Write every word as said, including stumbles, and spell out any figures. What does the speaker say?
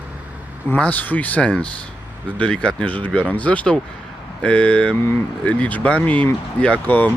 Ma swój sens, delikatnie rzecz biorąc. Zresztą liczbami jako